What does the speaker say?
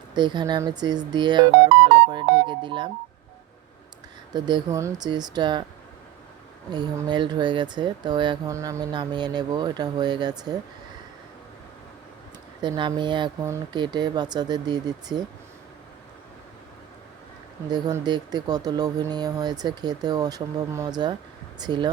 তো এখানে আমি চিজ দিয়ে আবার ভালো করে ঢেকে দিলাম। তো দেখুন চিজটা এই মেল্ট হয়ে গেছে। তো এখন আমি নামিয়ে নেব, এটা হয়ে গেছে। তো নামিয়ে এখন কেটে বাচ্চাদের দিয়ে দিচ্ছি। দেখুন দেখতে কত লোভনীয় হয়েছে, খেতেও অসম্ভব মজা ছিল।